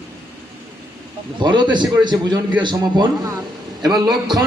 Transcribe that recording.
ভরত এসে করেছে ভোজন ক্রিয়া সমাপন। এবার লক্ষণ।